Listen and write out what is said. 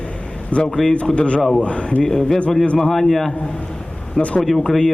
За українську державу. Визвольні змагання на сході України.